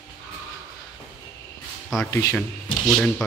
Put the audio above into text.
Partition, wooden.